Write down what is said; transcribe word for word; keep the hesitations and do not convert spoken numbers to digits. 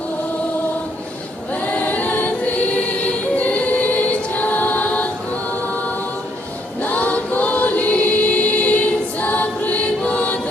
Перед тим дитятком на колінця припаде.